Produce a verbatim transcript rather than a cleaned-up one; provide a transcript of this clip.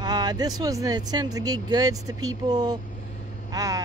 Uh, this was an attempt to get goods to people. Uh,